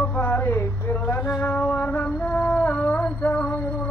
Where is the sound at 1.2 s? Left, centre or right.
Centre.